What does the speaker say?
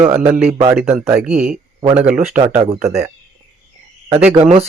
ಅಲ್ಲಲ್ಲಿ ಬಾಡಿದಂತಾಗಿ ಒಣಗಲು ಸ್ಟಾರ್ಟ್ ಆಗುತ್ತದೆ. ಅದೇ ಗಮೋಸಿ.